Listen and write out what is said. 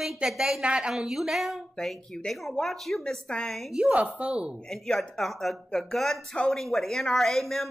Think that they not on you now? Thank you. They gonna watch you, Miss Thing. You a fool. And you're a gun-toting, what, NRA member?